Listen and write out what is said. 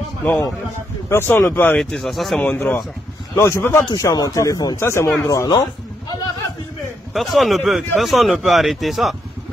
Non, personne ne peut arrêter ça. Ça, c'est mon droit. Non, je ne peux pas toucher à mon téléphone. Ça, c'est mon droit, non? Personne ne peut arrêter ça.